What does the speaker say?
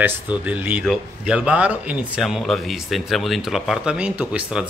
Resto del lido di Albaro, iniziamo la visita, entriamo dentro l'appartamento, questa è la